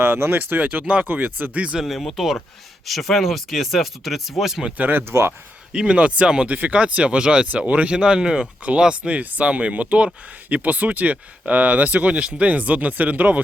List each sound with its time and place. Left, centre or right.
0.0 s speech: right
1.8 s speech: centre
4.8 s speech: right
5.7 s speech: centre
6.5 s speech: right
9.2 s speech: right
9.5 s speech: right